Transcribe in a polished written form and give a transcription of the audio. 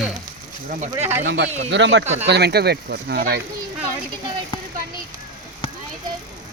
దూరం పట్టుకో, దూరం పట్టుకో, దూరం పట్టుకో, కొంచెం వెనకకు పెట్టుకోరు. రైట్. బండి కింద పెట్టుర్రు బండి.